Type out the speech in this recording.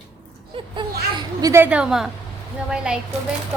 বিদায় দাও মা। সবাই লাইক করবেন।